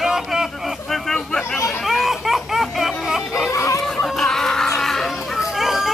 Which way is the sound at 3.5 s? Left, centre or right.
Left.